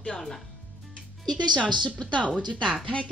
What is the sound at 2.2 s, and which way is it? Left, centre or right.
Speech, right.